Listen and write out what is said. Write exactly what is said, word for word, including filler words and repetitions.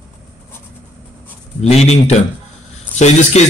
Leading term. So in this case,